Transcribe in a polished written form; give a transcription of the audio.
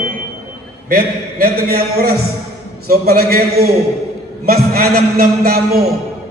Metung yang oras. So, palage ku, mas anamnam tamu